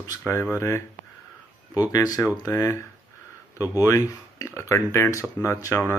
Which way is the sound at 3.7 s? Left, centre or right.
Left.